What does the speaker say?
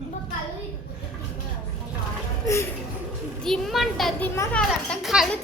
దిమ్మంట, దిమ్మ కాదంట, కళ్ళు.